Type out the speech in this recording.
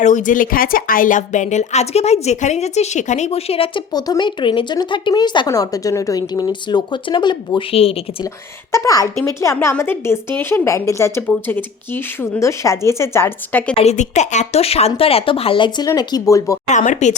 আর ওই যে লেখা আছে I love Bandel. আজকে ভাই যেখানেই যাচ্ছে সেখানেই বসিয়ে রাখছে। প্রথমে ট্রেনের জন্য 30 মিনিটস, এখন অটোর জন্য 20 মিনিটস। লোক হচ্ছে না বলে বসিয়েই রেখেছিল। তারপর আলটিমেটলি আমরা আমাদের ডেস্টিনেশন ব্যান্ডেল চার্চে পৌঁছে গেছি। কি সুন্দর সাজিয়েছে চার্চটাকে, চারিদিকটা এত শান্ত আর এত ভালো লাগছিল না কি বলবো। আর আমার পেছনে